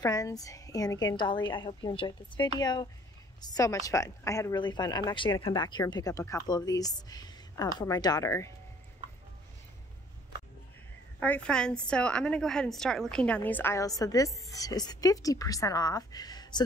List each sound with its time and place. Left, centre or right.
0.0 s a woman's voice: centre
11.1 s a woman's voice: centre